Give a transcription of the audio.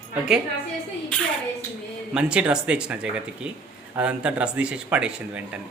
Okay, మంచి dress తెచ్చిన జగతికి, అదంతా డ్రెస్ తీసేసి పడేసింది వెంటనే.